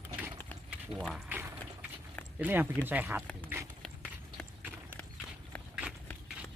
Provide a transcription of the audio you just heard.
Wah, ini yang bikin sehat.